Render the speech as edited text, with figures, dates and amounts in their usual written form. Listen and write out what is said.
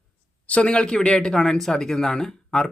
So നിങ്ങൾക്ക് ഇവിടെയായിട്ട് കാണാൻ സാധിക്കുന്നതാണ്.